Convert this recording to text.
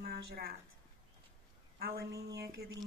Máš rád. Ale my niekedy.